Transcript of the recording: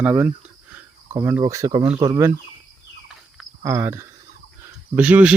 জানাবেন, কমেন্ট বক্সে কমেন্ট করবেন, আর বেশি বেশি।